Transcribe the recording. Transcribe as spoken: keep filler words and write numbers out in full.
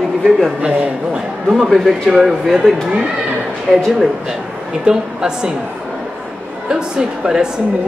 Ghee vegano, mas É, não é. De uma perspectiva Ayurveda, ghee é de leite. É. Então, assim, eu sei que parece muito.